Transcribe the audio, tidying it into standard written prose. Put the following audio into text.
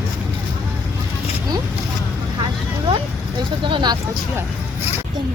হুম? এইসব জায়গায় নাচ করতে হয়।